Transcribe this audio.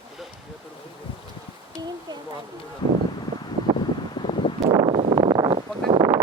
Tingin kaya tayo.